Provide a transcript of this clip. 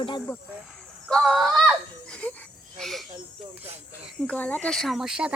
ডাকবো। গলাটা সমস্যা।